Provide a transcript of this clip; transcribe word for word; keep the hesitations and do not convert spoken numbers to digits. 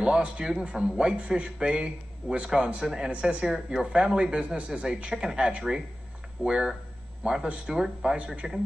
Law student from Whitefish Bay, Wisconsin, and it says here your family business is a chicken hatchery where Martha Stewart buys her chicken.